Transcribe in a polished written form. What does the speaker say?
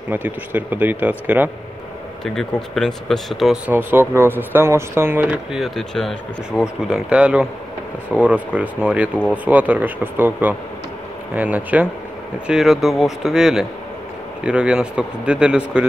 Matyt, už tai ir padaryta atskira. Taigi koks principas šitos alsuoklio sistemos šitam variklyje, tai čia aišku iš vožtų dangtelių, tas oras, kuris norėtų alsuot ar kažkas tokio, eina čia. Ir čia yra du vožtuvėliai. Čia yra vienas toks didelis, kuris